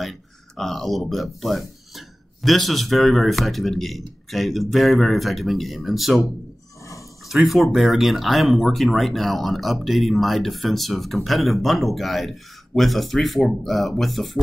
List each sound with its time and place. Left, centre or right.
0.0 s speech: centre
6.8 s a sound: left
7.2 s speech: centre